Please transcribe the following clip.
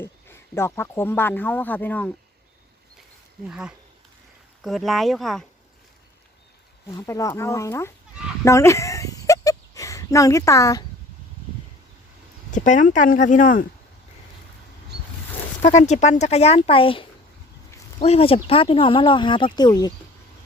ดอกผักขมบ้านเฮาค่ะพี่น้อง นี่ค่ะ เกิดหลายอยู่ค่ะ เดี๋ยวเราไปเลาะมาใหม่เนาะ น้อง น้องที่ตา จะไปน้ำกันค่ะพี่น้อง พากันจิปั่นจักรยานไป โอ้ยว่าจะพาพี่น้องมารอหาผักติ๋วอีก